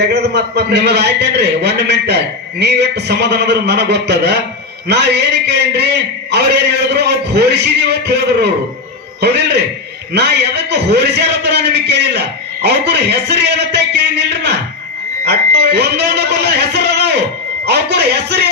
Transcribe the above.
ಜಗಳದ ಮಾತ್ ಮಾತ್ರ. ನಿಮ್ಮದ ಆಯ್ತೇನ್ರಿ? ಒಂದ್ ಮಿನಿಟ್. ನೀವೆಷ್ಟು ಸಮಾಧಾನ ಅಂದ್ರೆ ನನಗ್ ಗೊತ್ತದ. ನಾವ್ ಏನ್ ಕೇಳಿನ್ರಿ, ಅವ್ರ ಏನ್ ಹೇಳಿದ್ರು, ಅವ್ಕ್ ಹೋಲಿಸಿದೀವಿ ಅಂತ ಹೇಳಿದ್ರು ಅವ್ರು, ಹೌದಿಲ್ರಿ? ನಾ ಎದಕ್ ಹೋಲಿಸ್ಯಾರ ಅಂತ ನಾ ನಿಮಗ್ ಕೇಳಿಲ್ಲ. ಅವ್ಕುರ್ ಹೆಸರು ಏನಂತ ಕೇಳಿನಿಲ್ರಿ ನಾ. ಅಟ್ಟು. ಒಂದೊಂದಕ್ಕೊಂದೊಂದು ಹೆಸರು ಅದಾವು. ಅವಕುರ್ ಹೆಸರು.